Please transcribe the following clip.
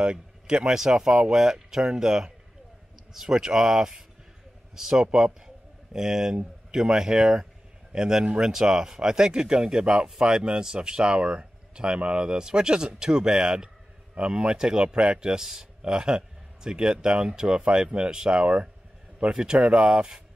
Get myself all wet, turn the switch off, soap up, and do my hair, and then rinse off. I think you're going to get about 5 minutes of shower time out of this, which isn't too bad. Might take a little practice to get down to a 5-minute shower. But if you turn it off,